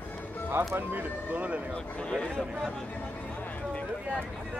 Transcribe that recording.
Half and mid दोनों ले लेगा।